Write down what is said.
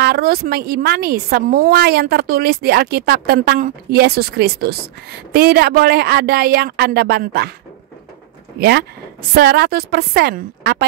Harus mengimani semua yang tertulis di Alkitab tentang Yesus Kristus. Tidak boleh ada yang Anda bantah. Ya, 100% apa.